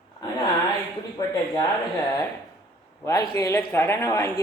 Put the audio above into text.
ஆனால் இப்படிப்பட்ட ஜாதகர் வாழ்க்கையில் கடனை வாங்கி.